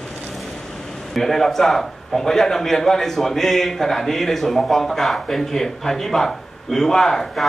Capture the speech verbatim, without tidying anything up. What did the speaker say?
เหนือได้รับทราบ ผมขออนุญาตนำเรียนว่าในส่วนนี้ขณะนี้ในส่วนของกองประกาศเป็นเขตภัยพิบัติ หรือว่าการ